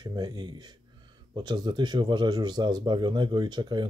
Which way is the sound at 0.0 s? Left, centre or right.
Centre.